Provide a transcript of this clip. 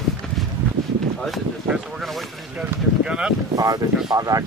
Okay, so we're gonna wait for these guys to get the gun up. 5 active.